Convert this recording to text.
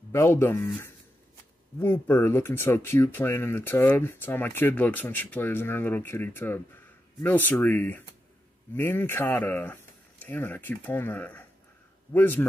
Beldum. Wooper, looking so cute playing in the tub. That's how my kid looks when she plays in her little kitty tub. Milcery. Nincada. Damn it, I keep pulling that. Whismur.